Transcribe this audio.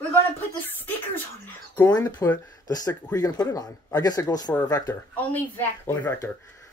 We're going to put the stickers on now. Going to put the sticker. Who are you going to put it on? I guess it goes for Vector. Only Vector. Only Vector.